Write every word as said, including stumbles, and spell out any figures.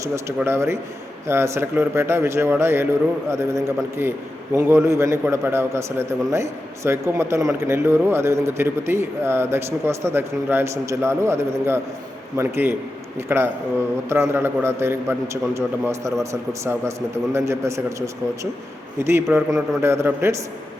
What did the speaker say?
West Godavari, ఆ, చిలకలూరుపేట, విజయవాడ, ఏలూరు, అదేవిధంగా మనకి ఒంగోలు ఇవన్నీ కూడా పడే అవకాశాలు అయితే ఉన్నాయి. సో ఎక్కువ మొత్తంలో మనకి నెల్లూరు, అదేవిధంగా తిరుపతి, ఆ, దక్షిణ కోస్తా, దక్షిణ రాయలసీమ జిల్లాలు, అదేవిధంగా మనకి ఇక్కడ ఆ, ఉత్తరాంధ్రలో కూడా తేలికపాటి నుంచి కొన్ని చోట్ల మోస్తారు వర్షాలు కురిసే అవకాశం అయితే ఉందని చెప్పేసి ఇక్కడ చూసుకోవచ్చు. ఇది ఇప్పటివరకు ఉన్నటువంటి వెదర్ అప్డేట్స్.